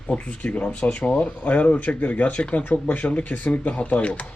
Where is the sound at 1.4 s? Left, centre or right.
Left.